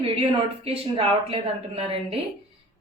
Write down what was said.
Video notification రావట్లేదు అంటున్నారండి.